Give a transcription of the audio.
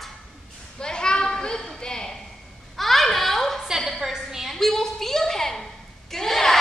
But how could they? I know, said the first man. We will feel him. Good.